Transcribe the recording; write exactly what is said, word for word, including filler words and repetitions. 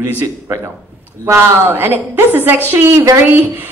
Release it right now. Wow, and it, this is actually very.